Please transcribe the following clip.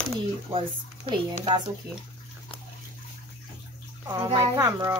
He was playing, that's okay. Oh, my camera.